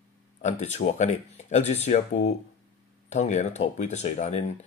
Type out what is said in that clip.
an ti chhuak a ni. LGC-a Pu Thangliana thawhpuite sawi danin.